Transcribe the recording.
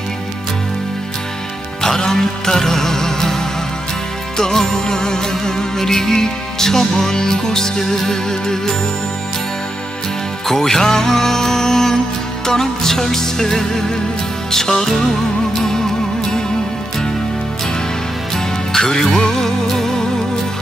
바람 따라 떠나리 저 먼 곳에 고향 떠난 철새처럼 그리워.